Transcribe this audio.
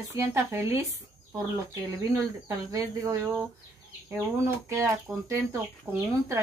Se sienta feliz por lo que le vino, tal vez digo yo, uno queda contento con un